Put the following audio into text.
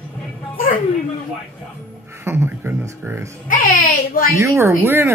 Oh my goodness, Grace. Hey, You were winner.